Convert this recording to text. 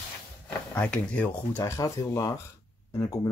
Hij klinkt heel goed, hij gaat heel laag. En een combinatie.